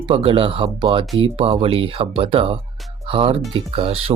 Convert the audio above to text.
ದೀಪಗಳ ಹಬ್ಬ ದೀಪಾವಳಿ ಹಬ್ಬದ ಹಾರ್ದಿಕ.